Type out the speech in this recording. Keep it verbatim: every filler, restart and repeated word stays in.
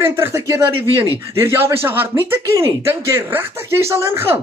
En terug te keer na die weë nie, deur Jahwe se hart nie te ken nie. Dink jy regtig jy sal ingaan?